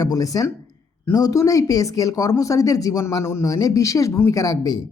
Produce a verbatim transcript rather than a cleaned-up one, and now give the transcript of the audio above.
বলেছেন, নতুন এই পে স্কেল কর্মচারীদের জীবনমান উন্নয়নে বিশেষ ভূমিকা রাখবে।